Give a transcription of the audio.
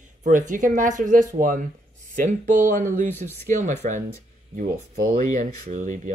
For if you can master this one simple and elusive skill, my friend, you will fully and truly be